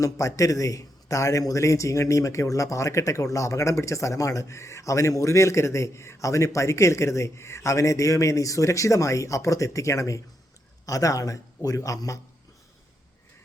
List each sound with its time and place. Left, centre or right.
0.0 s a man's voice: left